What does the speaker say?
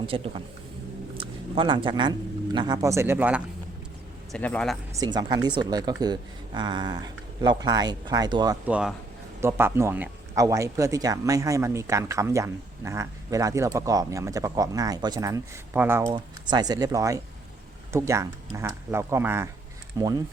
เช็ดดูก่อน พอหลังจากนั้นนะครับพอเสร็จเรียบร้อยละ เสร็จเรียบร้อยละสิ่งสำคัญที่สุดเลยก็คือ เราคลายตัวปรับหน่วงเนี่ยเอาไว้เพื่อที่จะไม่ให้มันมีการค้ำยันนะฮะเวลาที่เราประกอบเนี่ยมันจะประกอบง่าย เพราะฉะนั้นพอเราใส่เสร็จเรียบร้อย ทุกอย่างนะฮะเราก็มาหมุน